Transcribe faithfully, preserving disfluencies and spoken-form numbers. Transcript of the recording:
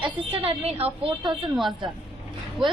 Assistant admin of four thousand was done.